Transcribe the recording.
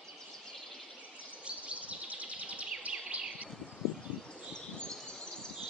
(no speech)